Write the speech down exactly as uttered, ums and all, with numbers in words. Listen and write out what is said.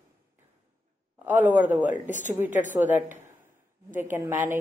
All over the world, distributed so that they can manage.